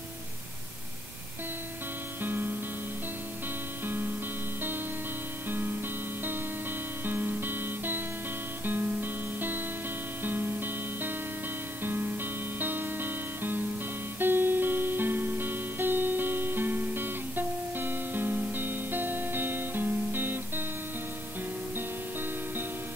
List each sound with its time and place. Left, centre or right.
2.2 s music: right
3.8 s music: right
7.1 s music: right